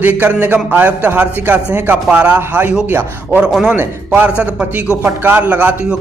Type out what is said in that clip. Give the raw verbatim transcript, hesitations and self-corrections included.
देखकर निगम आयुक्त हर्षिका सिंह का पारा हाई हो गया और उन्होंने पार्षद पति को फटकार लगाते हुए।